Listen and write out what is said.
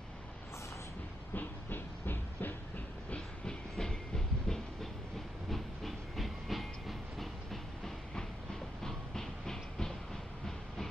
(no speech)